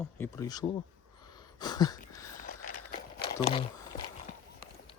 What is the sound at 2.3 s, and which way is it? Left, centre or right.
Biting, left.